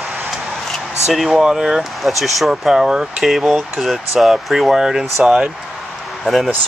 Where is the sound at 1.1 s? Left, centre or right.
Centre.